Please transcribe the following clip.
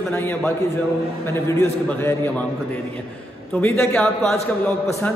बनाई है, बाकी जो है वो मैंने वीडियोस के बगैर ही आवाम को दे दी है। तो उम्मीद है कि आपको आज का व्लॉग पसंद।